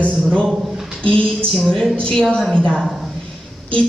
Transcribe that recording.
으로 이 증을 수여합니다.